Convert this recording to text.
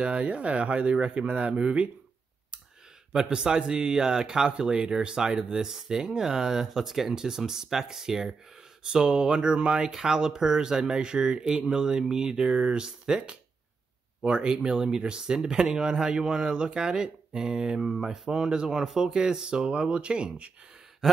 Yeah, I highly recommend that movie. But besides the calculator side of this thing, let's get into some specs here. So under my calipers, I measured 8 millimeters thick or 8 millimeters thin, depending on how you want to look at it. And my phone doesn't want to focus, so I will change.